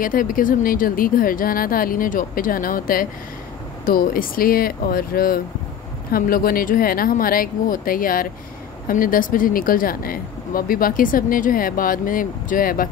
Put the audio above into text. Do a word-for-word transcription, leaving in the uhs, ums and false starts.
था because हमने जल्दी घर जाना था, अली ने जॉब पे जाना होता है तो इसलिए। और हम लोगों ने जो है ना, हमारा एक वो होता है यार, हमने दस बजे निकल जाना है। अभी बाकी सब ने जो है बाद में जो है बाकी।